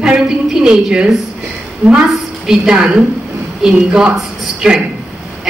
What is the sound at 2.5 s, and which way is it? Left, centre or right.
A woman's voice, centre.